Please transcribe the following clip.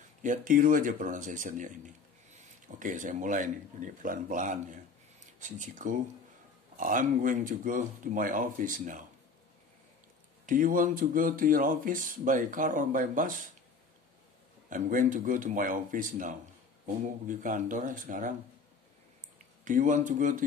Ya, tiru aja pronunciation-nya ini. Oke, saya mulai nih. Jadi pelan-pelan ya. Si Ciko, I'm going to go to my office now. Do you want to go to your office by car or by bus? I'm going to go to my office now. Kamu mau pergi kantor ya sekarang? Do you want to go to